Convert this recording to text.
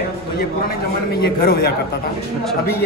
तो ये पुराने ज़माने में ये घर होया करता था। अच्छा। अभी।